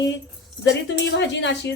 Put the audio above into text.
जरी तुम्ही भाजी नाशी.